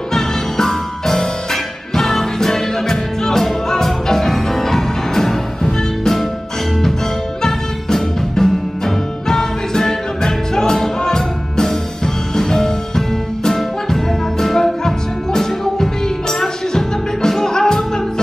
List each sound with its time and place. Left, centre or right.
0.1 s music: centre
7.4 s music: centre